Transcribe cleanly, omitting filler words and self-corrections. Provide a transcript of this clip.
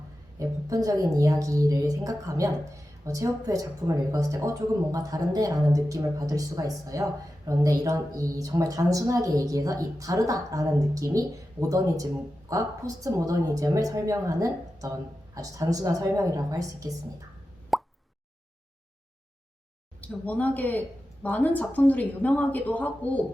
예, 보편적인 이야기를 생각하면 체호프의 작품을 읽었을 때 조금 뭔가 다른데? 라는 느낌을 받을 수가 있어요. 그런데 이런 이 정말 단순하게 얘기해서 이 다르다라는 느낌이 모더니즘과 포스트 모더니즘을 설명하는 어떤 아주 단순한 설명이라고 할 수 있겠습니다. 워낙에 많은 작품들이 유명하기도 하고.